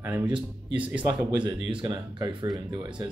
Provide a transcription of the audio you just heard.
And then it's like a wizard, you're just gonna go through and do what it says.